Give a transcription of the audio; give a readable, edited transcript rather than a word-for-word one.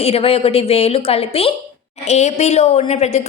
21,000 కలిపి ఏపీలో ఉన్న ప్రతి ఒక్క.